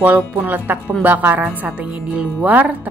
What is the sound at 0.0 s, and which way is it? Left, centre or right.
Speech, right.